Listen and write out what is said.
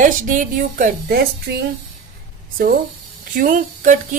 Dash did you cut the string? So क्यों cut.